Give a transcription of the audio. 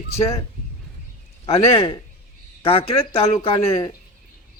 છે અને કાંકરેજ તાલુકાને.